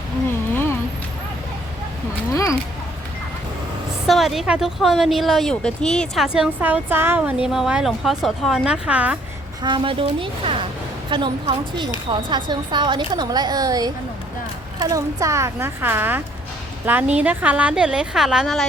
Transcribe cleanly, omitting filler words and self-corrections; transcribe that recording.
อื้อหือ หือ สวัสดีค่ะทุกคนวันนี้เราอยู่กันที่ฉะเชิงเทราเจ้า วันนี้มาไหว้หลวงพ่อโสธรนะคะ พามาดูนี่ค่ะ ขนมท้องถิ่นของฉะเชิงเทราอันนี้ขนมอะไรเอ่ย ขนมจาก ขนมจากนะคะ ร้านนี้นะคะ ร้านเด็ดเลยค่ะ ร้านอะไร